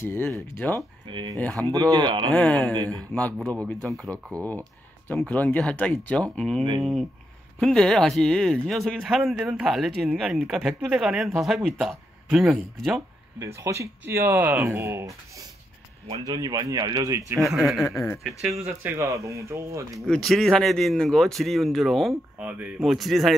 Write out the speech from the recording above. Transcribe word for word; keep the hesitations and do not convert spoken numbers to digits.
그죠? 네, 예, 함부로 예, 막 물어보기 좀 그렇고 좀 그런 게 살짝 있죠. 음. 네. 근데 사실 이 녀석이 사는 데는 다 알려져 있는 거 아닙니까? 백두대간에는 다 살고 있다. 분명히. 그죠? 네, 서식지야 네. 뭐 완전히 많이 알려져 있지만 네, 네, 네. 개체수 자체가 너무 적어가지고. 그 지리산에도 있는 거 지리윤주롱. 아, 네. 뭐 지리산에.